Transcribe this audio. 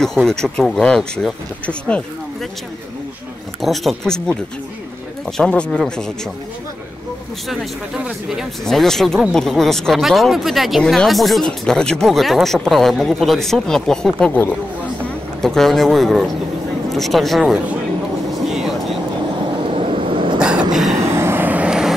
Ходят, что-то ругаются. Я хочу снять. Зачем? Просто пусть будет. А там разберемся зачем. Ну что значит, потом разберемся? Ну, если вдруг будет какой-то скандал, а потом мы подадим у меня будет... на вас в суд. Да ради бога, да? Это ваше право. Я могу подать в суд на плохую погоду. Только я не выиграю. Точно так же и вы.